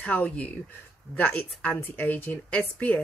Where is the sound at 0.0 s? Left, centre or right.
Centre.